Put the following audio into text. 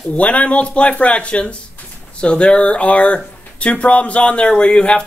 When I multiply fractions, so there are two problems on there where you have